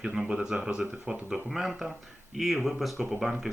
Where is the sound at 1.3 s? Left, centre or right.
Centre.